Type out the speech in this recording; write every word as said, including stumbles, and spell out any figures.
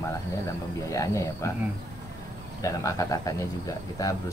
Malahnya dalam pembiayaannya ya Pak. Mm-hmm. Dalam akad-akadnya juga kita berusaha.